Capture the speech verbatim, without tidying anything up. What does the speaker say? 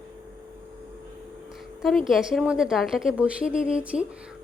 তো আমি গ্যাসের মধ্যে ডালটাকে বসিয়ে দিয়ে দিয়েছি।